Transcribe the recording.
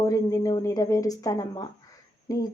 కోరింది నువ్వు నెరవేరుస్తానమ్మా. నీ.